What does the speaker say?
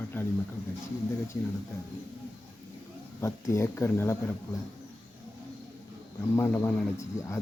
பாட்டாளி மக்கள் கட்சி எந்த கட்சியும் நடத்தாது. 10 ஏக்கர் நிலப்பரப்பில் பிரம்மாண்டமாக நடந்துச்சு.